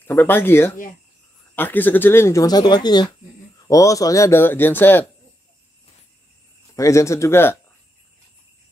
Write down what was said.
Sampai pagi ya? Iya. Aki sekecil ini cuma satu akinya. Oh, soalnya ada genset. Pakai genset juga.